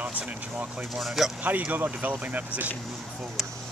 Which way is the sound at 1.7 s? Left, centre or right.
Right.